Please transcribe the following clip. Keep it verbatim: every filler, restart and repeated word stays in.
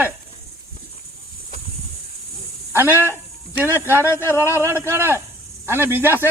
અને જેને કાઢે તે રડારડ કાઢે અને બીજા છે.